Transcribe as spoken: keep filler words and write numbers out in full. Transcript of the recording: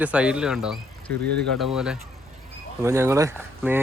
സൈഡിൽ കണ്ടോ, ചെറിയൊരു കട പോലെ. അപ്പോൾ ഞങ്ങൾ.